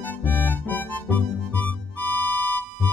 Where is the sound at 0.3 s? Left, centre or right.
Left.